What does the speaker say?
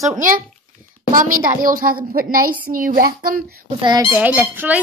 Don't you? Mommy and Daddy always have them put nice and you wreck them within a day, literally.